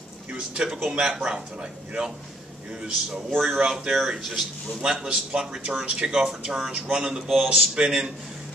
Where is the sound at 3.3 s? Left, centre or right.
Centre.